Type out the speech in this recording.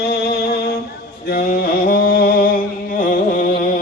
ยัง